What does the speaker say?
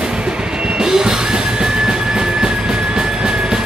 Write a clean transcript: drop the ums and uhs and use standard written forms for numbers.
(no speech)